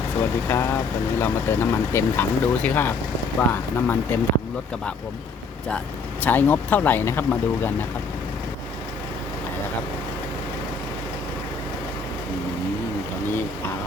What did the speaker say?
สวัสดีครับวันนี้เรามาเติมน้ำมันเต็มถังดูสิครับว่าน้ำมันเต็มถังรถกระบะผมจะใช้งบเท่าไหร่นะครับ มาดูกันนะครับ ไปแล้วครับ ตอนนี้พา